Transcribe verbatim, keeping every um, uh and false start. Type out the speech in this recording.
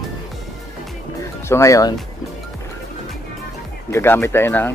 So ngayon, gagamit tayo ng